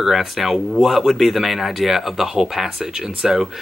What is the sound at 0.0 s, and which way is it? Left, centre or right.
Speech, centre.